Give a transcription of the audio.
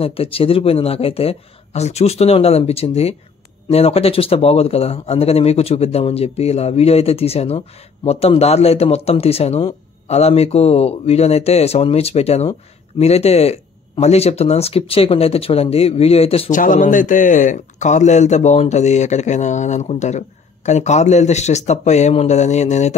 అయితే చెదిరిపోయింది. నాకైతే అసలు చూస్తూనే ఉండాలనిపించింది. నేను ఒకటే చూస్తే బాగోదు కదా, అందుకని మీకు చూపిద్దామని చెప్పి ఇలా వీడియో అయితే తీశాను. మొత్తం దారిలో అయితే మొత్తం తీశాను. అలా మీకు వీడియోనైతే 7 minutes పెట్టాను. మీరైతే మళ్ళీ చెప్తున్నాను, స్కిప్ చేయకుండా అయితే చూడండి. వీడియో అయితే చాలా మంది అయితే కార్లో వెళ్తే బాగుంటుంది ఎక్కడికైనా అని అనుకుంటారు, కానీ కార్లో వెళ్తే స్ట్రెస్ తప్ప ఏముండదని నేనైతే.